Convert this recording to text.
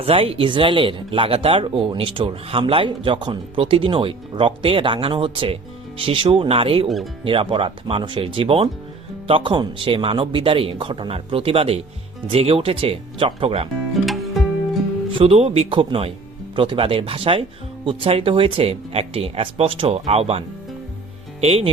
গাজায় ইসরায়েলের লাগাতার ও নিষ্ঠুর হামলায় যখন প্রতিদিনই রক্তে রাঙানো হচ্ছে শিশু, নারী ও নিরপরাধ মানুষের জীবন, তখন সে মানববিদারী ঘটনার প্রতিবাদে জেগে উঠেছে চট্টগ্রাম। শুধু বিক্ষোভ নয়, প্রতিবাদের ভাষায় উচ্চারিত হয়েছে একটি স্পষ্ট আহ্বান। এই।